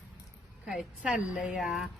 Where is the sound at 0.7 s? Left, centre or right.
Centre.